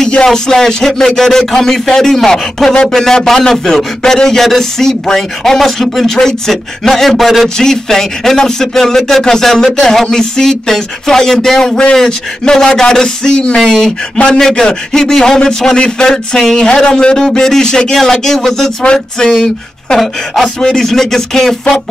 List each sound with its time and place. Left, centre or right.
0.2 s a man's voice: centre
7.4 s a man's voice: centre